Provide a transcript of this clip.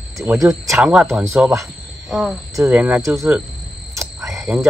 我就长话短说吧。嗯。这人呢，就是，哎呀，人家。